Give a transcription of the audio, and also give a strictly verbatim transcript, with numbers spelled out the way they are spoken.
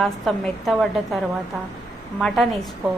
కాస్త మెత్తబడ్డ తర్వాత మటన్ వేసుకోవాలి.